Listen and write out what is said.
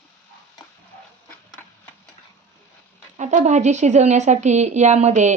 आता भाजी शिजवण्यासाठी यामध्ये